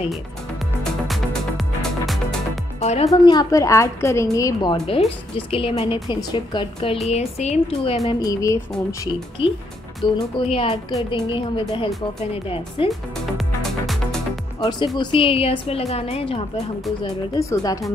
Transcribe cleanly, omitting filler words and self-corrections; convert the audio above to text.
चाहिए था। और अब हम यहाँ पर ऐड करेंगे बॉर्डर्स, जिसके लिए मैंने thin strip cut कर ली है same 2 mm EVA foam sheet की। दोनों को ही ऐड कर देंगे हम with the help of an adhesive, और सिर्फ उसी एरियाज़ पर लगाना है जहाँ पर हमको ज़रूरत है, सो that हम